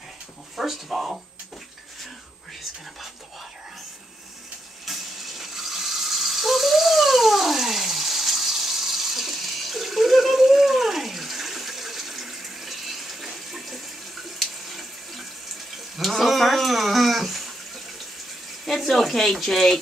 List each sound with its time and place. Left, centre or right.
0.6 s speech: centre
4.8 s rattle: centre
14.4 s water tap: centre
16.0 s cat: centre
18.7 s speech: centre